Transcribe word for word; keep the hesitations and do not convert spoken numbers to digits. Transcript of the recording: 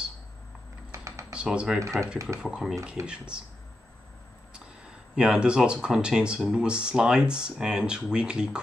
So it's very practical for communications. Yeah, and this also contains the newest slides and weekly.